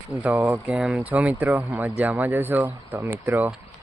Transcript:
તો કેમ છો મિત્રો? મજામાં જશો? તો મિત્રો.